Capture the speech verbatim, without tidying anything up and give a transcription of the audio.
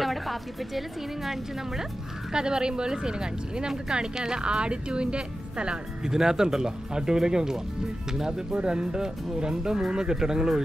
നമ്മുടെ പാപ്പിപ്പച്ചയിലെ സീനും കാണിച്ചു, നമ്മൾ കഥ പറയുമ്പോൾ സീനും കാണിച്ചു. ഇനി നമുക്ക് കാണിക്കാനുള്ള ആട് ടൂവിന്റെ സ്ഥലമാണ്. ഇതിനകത്തുണ്ടല്ലോ, ആ ടൂവിലേക്ക് നമുക്ക് പോവാം. ഇതിനകത്ത് ഇപ്പോൾ രണ്ട് രണ്ടോ മൂന്നോ കെട്ടിടങ്ങൾ.